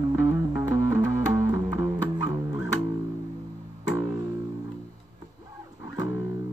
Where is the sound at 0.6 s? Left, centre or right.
Centre.